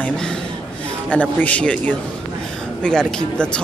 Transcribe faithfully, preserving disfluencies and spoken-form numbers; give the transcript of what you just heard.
And appreciate you. We gotta keep the